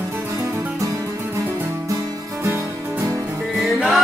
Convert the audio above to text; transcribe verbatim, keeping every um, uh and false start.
And